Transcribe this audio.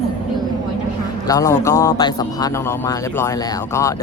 แล้วเราก็ไปสัมภาษณ์น้องๆมาเรียบร้อยแล้วก็